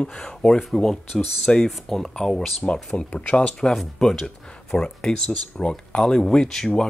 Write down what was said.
or if we want to save on our smartphone purchase to have budget for Asus ROG Ally, which you are